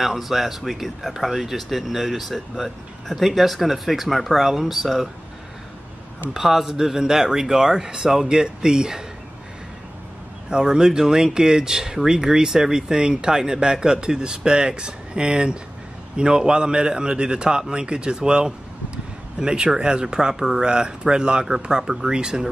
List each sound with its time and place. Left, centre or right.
0.0 s speech: centre
6.3 s speech: centre
10.5 s speech: centre